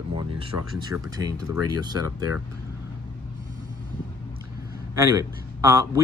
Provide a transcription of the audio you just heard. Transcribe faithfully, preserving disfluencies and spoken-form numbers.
More on the instructions here pertaining to the radio setup there. Anyway, uh, we